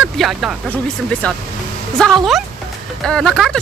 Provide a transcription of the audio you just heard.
5, да, кажу 80. Загалом на карточці.